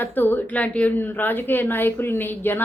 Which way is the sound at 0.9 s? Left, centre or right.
Left.